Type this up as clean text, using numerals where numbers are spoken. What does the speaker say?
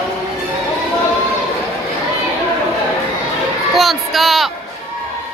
Go on, Scott.